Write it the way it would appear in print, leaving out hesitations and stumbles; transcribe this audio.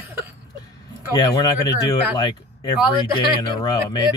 Yeah, we're not going to do it like every day in a row. Maybe.